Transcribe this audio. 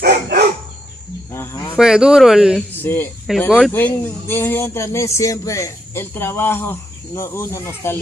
Ajá. Fue duro el golpe. Dije entre mí siempre el trabajo, no, uno no está.